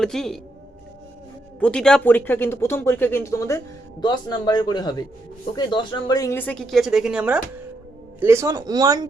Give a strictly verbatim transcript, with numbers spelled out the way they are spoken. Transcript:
বলেছি, প্রতিটা পরীক্ষা কিন্তু, প্রথম পরীক্ষা কিন্তু তোমাদের দশ নাম্বারের করে হবে। ওকে, দশ নম্বরের ইংলিশে কী কী আছে দেখে নিই আমরা। Lesson one.